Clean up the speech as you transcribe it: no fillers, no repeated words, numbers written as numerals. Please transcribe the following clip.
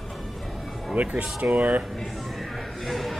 Liquor store.